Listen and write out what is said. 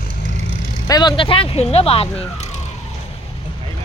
ไปเบิ่งกระทั่งขึ้นเด้อบาทนี่